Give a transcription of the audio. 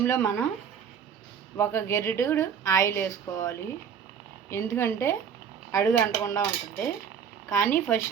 మనం ఒక గెరిడు ఆయిల్ వేసుకోవాలి, ఎందుకంటే అడుగు అంటకుండా ఉంటుంది. కానీ ఫస్ట్.